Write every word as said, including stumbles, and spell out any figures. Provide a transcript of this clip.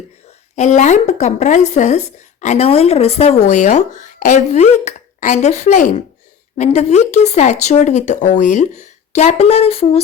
A lamp comprises an oil reservoir, a wick and a flame. When the wick is saturated with oil, capillary force.